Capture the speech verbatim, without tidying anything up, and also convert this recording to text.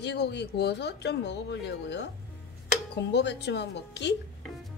돼지고기 구워서 좀 먹어보려고요. 곰보배추만 먹기.